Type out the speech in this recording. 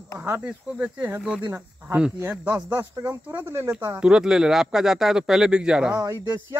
हाट इसको बेचे हैं, 2 दिन हाट किए हैं, 10-10 टका हम तुरंत ले लेता है। तुरंत ले ले रहा है। आपका जाता है तो पहले बिक जा रहा है। हाँ, ये देसिया।